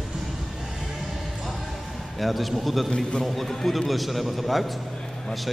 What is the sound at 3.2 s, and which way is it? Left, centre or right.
A man's voice, centre.